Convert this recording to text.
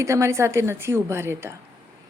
તમારી સાથે નથી ઊભા રહેતા.